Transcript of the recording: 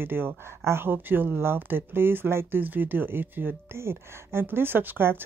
Video. I hope you loved it. Please like this video if you did, and please subscribe to